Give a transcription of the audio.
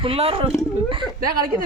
പിള്ളേർ കളിക്കുന്നില്ല.